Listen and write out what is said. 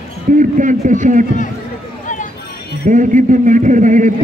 দুর্দান্ত শট, বল কিন্তু মাঠের বাইরে।